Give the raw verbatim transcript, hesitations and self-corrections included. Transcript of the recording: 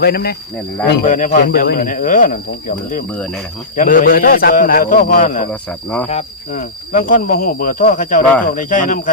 ไว้น้ำแน่ เน้นล่าง เขียนเบอร์เนี่ยพ่อ เขียนเบอร์ไว้ เนี่ยเออนั่นผมเกี่ยวลืม เบอร์ไหนล่ะฮะ เขียน เบอร์เบอร์โทรศัพท์นะ เบอร์โทรพ่อน่ะ โทรศัพท์เนาะ ครับ เออบางคนบ่ฮู้เบอร์โทรเขาเจ้าได้โชคได้ชัยนำ